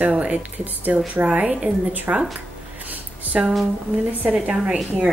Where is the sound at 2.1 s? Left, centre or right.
Right.